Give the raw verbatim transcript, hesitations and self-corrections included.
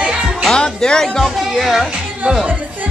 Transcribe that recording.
Uh, there it go, Kiera. Look.